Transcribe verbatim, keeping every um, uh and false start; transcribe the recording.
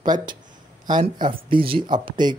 P E T and F D G uptake.